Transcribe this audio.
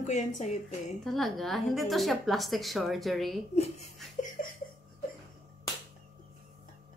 Ko yan sa'yo, te. Talaga? Hindi to siya plastic surgery.